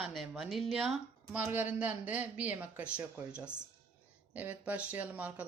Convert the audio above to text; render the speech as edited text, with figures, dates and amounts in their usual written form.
Tane vanilya, margarinden de bir yemek kaşığı koyacağız. Evet, başlayalım arkadaşlar.